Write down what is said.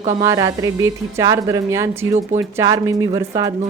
તાલુકામાં રાત્રે 2થી 4 દરમિયાન 0.4 મીમી વરસાદ.